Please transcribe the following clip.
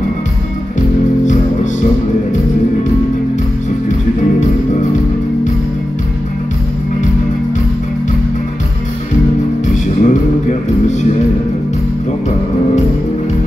Ça ressemblait à l'été, sauf que tu n'y étais pas. Puis j'ai regardé le ciel d'en bas.